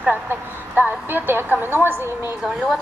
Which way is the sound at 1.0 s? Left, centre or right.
Right.